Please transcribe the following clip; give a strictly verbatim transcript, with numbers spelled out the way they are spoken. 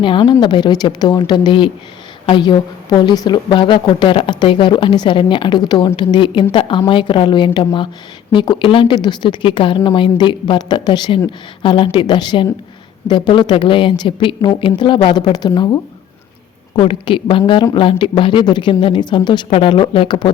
ఆనంద భైరవి చెప్తూ ఉంటుంది. అయ్యో, పోలీసులు బాగా కొట్టారా అత్తయ్య గారు అని శరణ్య అడుగుతూ ఉంటుంది. ఇంత అమాయకురాలు ఏంటమ్మా, నీకు ఇలాంటి దుస్థితికి కారణమైంది భర్త దర్శన్. అలాంటి దర్శన్ దెబ్బలు తగిలాయని చెప్పి నువ్వు ఇంతలా బాధపడుతున్నావు. కొడుక్కి బంగారం లాంటి భార్య దొరికిందని సంతోషపడాలో లేకపోతే.